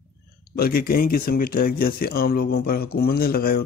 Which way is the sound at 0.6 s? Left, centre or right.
Left.